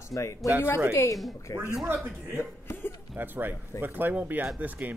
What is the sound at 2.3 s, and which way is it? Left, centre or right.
Cough, left.